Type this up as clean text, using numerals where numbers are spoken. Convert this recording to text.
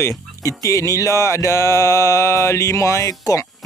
Itik nila ada 5 ekor.